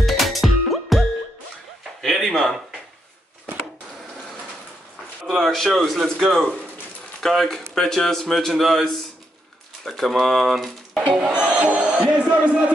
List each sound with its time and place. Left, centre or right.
0.0 s music: centre
2.0 s a sound: centre
5.2 s speech: centre
11.1 s music: centre